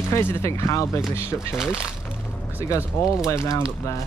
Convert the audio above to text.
It's crazy to think how big this structure is, because it goes all the way around up there.